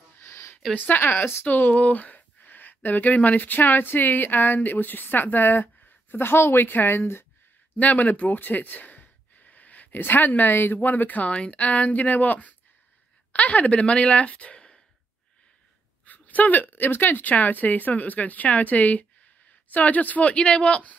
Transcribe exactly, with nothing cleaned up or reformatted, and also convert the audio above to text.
It was sat at a store. They were giving money for charity, and it was just sat there for the whole weekend. No one had bought it. It's handmade, one of a kind, and you know what? I had a bit of money left. Some of it, it was going to charity, some of it was going to charity. So I just thought, you know what?